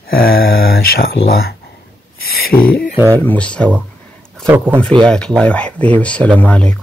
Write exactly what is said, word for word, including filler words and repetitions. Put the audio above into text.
آه إن شاء الله في المستوى. أترككم في رعاية الله وحفظه، والسلام عليكم.